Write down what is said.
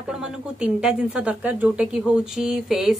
ଆପଣମାନଙ୍କୁ ତିନିଟା ଜିନିଷ ଦରକାର, ଯୋଉଟା କି ହଉଛି ଫେସ୍।